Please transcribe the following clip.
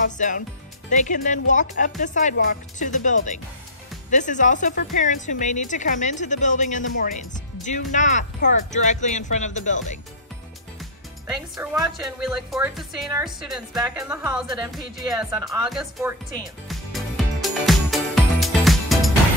Zone. They can then walk up the sidewalk to the building. This is also for parents who may need to come into the building in the mornings. Do not park directly in front of the building. Thanks for watching. We look forward to seeing our students back in the halls at MPGS on August 14th.